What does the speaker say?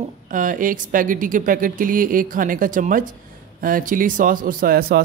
एक स्पैगेटी के पैकेट के लिए 1 खाने का चम्मच चिली सॉस और सोया सॉस।